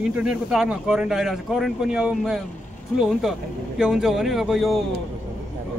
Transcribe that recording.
इन्टरनेटको तारमा करेन्ट आइरहेको छ। करेन्ट पनि अब ठुलो हो नि त, के हुन्छ भने अब यो।